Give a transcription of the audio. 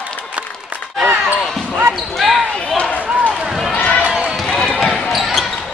Old Palm, Sparkles win.